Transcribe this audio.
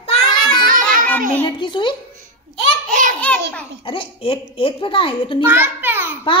और मिनट की सुई? एक पे। अरे एक पे कहाँ है? ये तो नीला।